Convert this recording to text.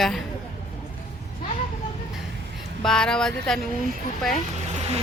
12 वाजत आणि ऊन खूप आहे.